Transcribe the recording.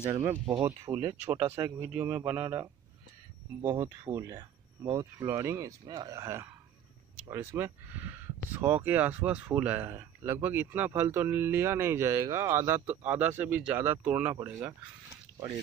इधर में बहुत फूल है, छोटा सा एक वीडियो में बना रहा, बहुत फूल है, बहुत फ्लावरिंग इसमें आया है और इसमें 100 के आसपास फूल आया है। लगभग इतना फल तो लिया नहीं जाएगा, आधा से भी ज़्यादा तोड़ना पड़ेगा। और ये।